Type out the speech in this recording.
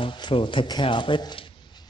To take care of it.